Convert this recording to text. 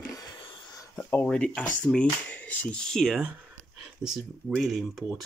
Already asked me, see here, this is really important.